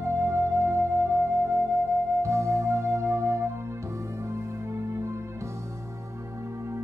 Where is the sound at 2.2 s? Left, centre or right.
Right.